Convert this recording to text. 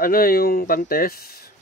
Ano yung pantes?